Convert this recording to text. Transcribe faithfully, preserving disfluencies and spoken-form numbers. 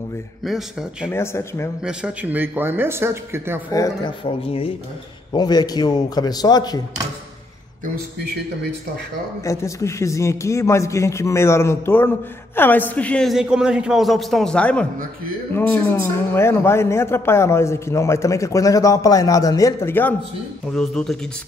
Vamos ver. sessenta e sete. É sessenta e sete mesmo. sessenta e sete e meio, é sessenta e sete, porque tem a folga, né? É, tem a folguinha aí. É. Vamos ver aqui o cabeçote. Tem um squish aí também destachado. É, tem um squishzinho aqui, mas aqui a gente melhora no torno. É, mas esse squishzinho, como a gente vai usar o pistão Zaiman, Aqui não, não, não, não é, não vai nem atrapalhar nós aqui não. Mas também que a coisa nós já dá uma plainada nele, tá ligado? Sim. Vamos ver os dutos aqui de